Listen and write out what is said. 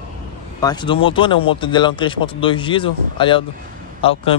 Parte do motor, né? O motor dele é um 3.2 diesel, aliado ao câmbio.